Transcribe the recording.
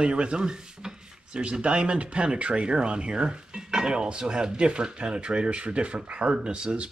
With them. There's a diamond penetrator on here. They also have different penetrators for different hardnesses.